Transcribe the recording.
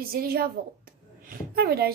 Ele já volta. Na verdade,